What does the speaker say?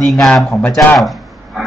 ดีงามของพระเจ้า